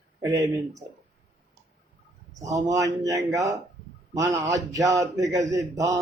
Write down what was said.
ప్రేమించదు. సామాన్యంగా మన ఆధ్యాత్మిక సిద్ధాంతం.